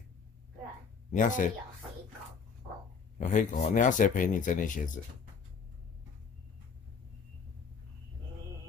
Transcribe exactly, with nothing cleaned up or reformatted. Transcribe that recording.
对。你要谁？有黑狗狗。有黑狗，你要谁陪你整理鞋子？